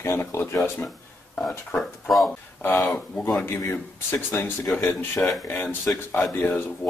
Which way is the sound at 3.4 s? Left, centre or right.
Left.